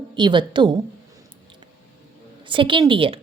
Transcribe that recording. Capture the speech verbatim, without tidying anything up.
ಇವತ್ತು second year.